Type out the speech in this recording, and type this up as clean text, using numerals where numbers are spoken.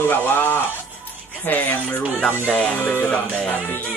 แบบว่า แพงไม่รู้ ดำแดงเป็นคือดำแดง ราตรี